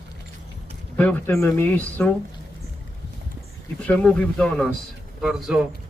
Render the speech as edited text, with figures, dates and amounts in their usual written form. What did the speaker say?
Był w tym miejscu i przemówił do nas bardzo.